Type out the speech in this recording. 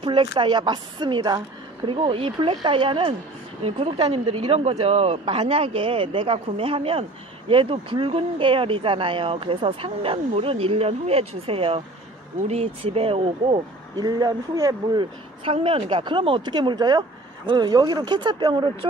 블랙다이아 맞습니다. 그리고 이 블랙다이아는 구독자님들이 이런 거죠. 만약에 내가 구매하면 얘도 붉은 계열이잖아요. 그래서 상면물은 1년 후에 주세요. 우리 집에 오고 1년 후에 물 상면, 그러니까 그러면 어떻게 물 줘요? 여기로 케첩병으로 쭉.